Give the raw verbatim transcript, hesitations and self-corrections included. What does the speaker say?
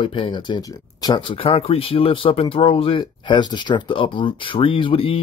Paying attention. Chunks of concrete she lifts up and throws it, has the strength to uproot trees with ease.